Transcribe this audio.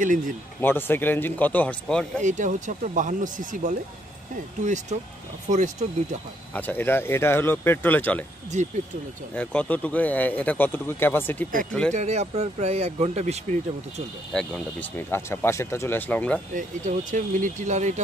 Engine, motorcycle engine. কত horse power? এটা হচ্ছে আপনার 52 সিসি বলে, হ্যাঁ, 2 স্ট্রোক 4 স্ট্রোক দুইটা হয়। আচ্ছা, এটা হলো পেট্রোলে চলে? জি, পেট্রোলে চলে। কতটুকু, এটা কতটুকু ক্যাপাসিটি পেট্রোলে? লিটারে আপনার প্রায় 1 ঘন্টা 20 মিনিটের মতো চলবে। 1 ঘন্টা 20 মিনিট। আচ্ছা, পাশেরটা চলে আসলাম আমরা। এটা হচ্ছে মিনি টিলার, এটা।